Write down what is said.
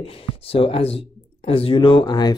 So as you know,